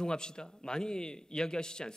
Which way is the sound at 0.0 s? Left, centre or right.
Left.